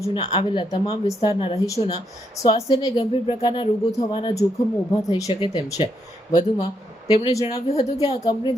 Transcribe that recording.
આવેલા તમામ વિસ્તારના રહીશોના સ્વાસ્થ્યને ગંભીર પ્રકારના રોગો થવાના જોખમો ઊભા થઈ શકે તેમ છે. વધુમાં તેમણે જણાવ્યું હતું કે આ કંપની